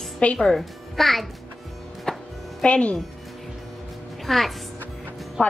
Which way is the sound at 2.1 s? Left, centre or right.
Centre.